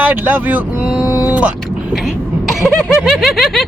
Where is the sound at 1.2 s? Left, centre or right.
Right.